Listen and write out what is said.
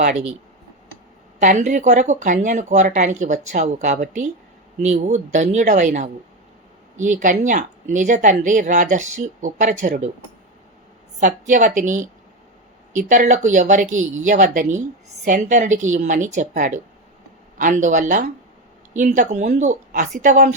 వాడివి. తండ్రి కొరకు కన్యను కోరటానికి వచ్చావు కాబట్టి నీవు ధన్యుడవైనావు. ఈ కన్య నిజ తండ్రి రాజర్షి ఉపరిచరుడు. సత్యవతిని ఇతరులకు ఎవ్వరికీ ఇయ్యవద్దని శంతనుడికి ఇమ్మని చెప్పాడు. అందువల్ల ఇంతకు ముందు అసితవంశ.